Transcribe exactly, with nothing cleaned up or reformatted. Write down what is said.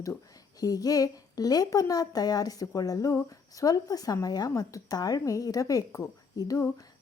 ಹೀಗೆ ಲೇಪನ ತಯಾರಿಸಿಕೊಳ್ಳಲು ಸ್ವಲ್ಪ ಸಮಯ ಮತ್ತು ತಾಳ್ಮೆ ಇರಬೇಕು. ಇದು.